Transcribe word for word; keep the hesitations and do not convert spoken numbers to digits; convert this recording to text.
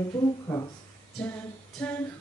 Ball cross, turn, turn.